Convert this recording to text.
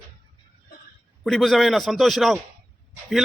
కుడిభుజమైన Santosh Rao.